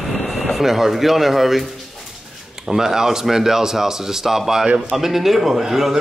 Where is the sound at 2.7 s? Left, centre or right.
Centre.